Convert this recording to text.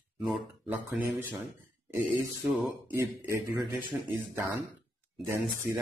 Note, লক্ষণীয় বিষয়, AHO if agglutination is done then serum.